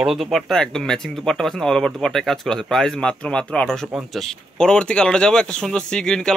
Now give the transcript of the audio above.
বড় দুপাট্টা, একদম ম্যাচিং দুপাট্টা পাচ্ছেন, অল ওভার দুপাট্টায় কাজ করা আছে। প্রাইস মাত্র মাত্র 1850। পরবর্তী কালারে যাবো, একটা সুন্দর sea green colour.